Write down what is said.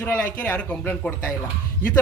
ಹಾಕಿ ಯಾರು ಕಂಪ್ಲೇಂಟ್ ಕೊಡ್ತಾ ಇಲ್ಲ. ಈ ಥರ.